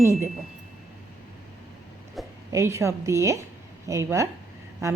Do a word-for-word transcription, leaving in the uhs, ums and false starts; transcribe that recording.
দেব। এই সব দিয়ে এইবার।